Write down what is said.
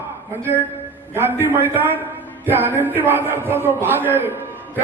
म्हणजे गांधी मैदान ते आनंदी बाजारचा जो भाग आहे.